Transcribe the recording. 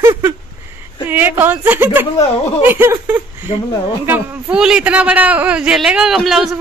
ये कौन सा गमला हो, गमला हो। फूल इतना बड़ा झेलेगा गमला उस।